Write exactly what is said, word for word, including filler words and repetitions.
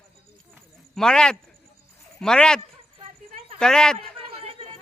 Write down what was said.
मळ्यात, मळ्यात, तळ्यात.